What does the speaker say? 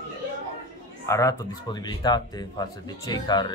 Arată o disponibilitate față de cei care